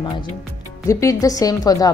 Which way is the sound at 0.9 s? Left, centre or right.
Centre.